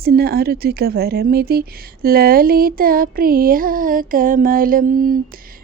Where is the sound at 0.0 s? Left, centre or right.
Right.